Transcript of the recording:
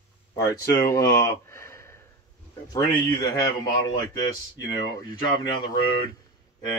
All right, so for any of you that have a model like this, you know, you're driving down the road.